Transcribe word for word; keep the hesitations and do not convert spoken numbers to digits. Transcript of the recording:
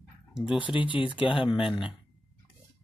दूसरी चीज़ क्या है? मैन।